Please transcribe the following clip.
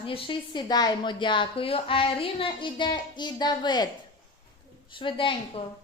Сідаємо, дякую. А Ірина іде і Давид. Швиденько.